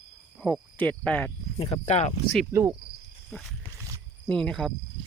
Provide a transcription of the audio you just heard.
6 7 8นะครับ9 10 ลูก นี่นะครับ